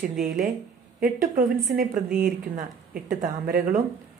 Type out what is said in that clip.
ഇന്ത്യയിലെ 8 പ്രൊവിൻസിനെ പ്രതിനിധീകരിക്കുന്ന 8 താമരകളും.